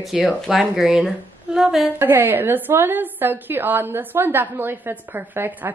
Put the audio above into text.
Cute, lime green. Love it. Okay, this one is so cute on. This one definitely fits perfect. I